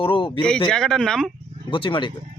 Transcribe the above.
ওরও বিরুদ্ধে। এই জায়গাটার নাম? গচিমারি।